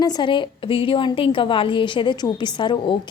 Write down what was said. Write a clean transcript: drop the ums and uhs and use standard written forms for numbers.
సరే వీడియో అంటే ఇంకా వాళ్ళు చేసేదే చూపిస్తారు, ఓకే.